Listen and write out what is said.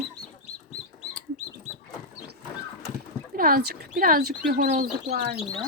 Birazcık bir horozluk var yine.